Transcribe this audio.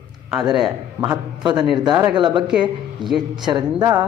ಆದರೆ ಮಹತ್ವದ ನಿರ್ಧಾರಗಳ ಬಗ್ಗೆ ಎಚ್ಚರದಿಂದ.